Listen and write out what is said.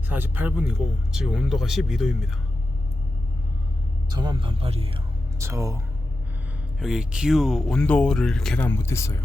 48분이고 지금 온도가 12도입니다. 저만 반팔이에요. 저 여기 기후 온도를 계산 못했어요.